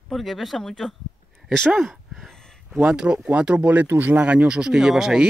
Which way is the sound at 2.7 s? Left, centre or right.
Centre.